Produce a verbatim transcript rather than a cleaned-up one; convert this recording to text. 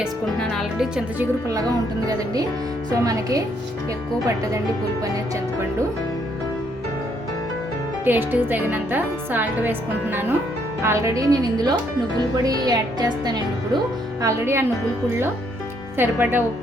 వేసుకుంటున్నాను. ఆల్రెడీ చింత చిగురు పుల్లగా ఉంటుంది కదండి, సో మనకి ఎక్కువ పట్టదండి పులుపు అనేది చింతపండు. టేస్ట్కి తగినంత సాల్ట్ వేసుకుంటున్నాను. ఆల్రెడీ నేను ఇందులో నువ్వుల పొడి యాడ్ చేస్తానండి. ఇప్పుడు ఆల్రెడీ ఆ నువ్వుల పొడిలో సరిపడా ఉప్పు.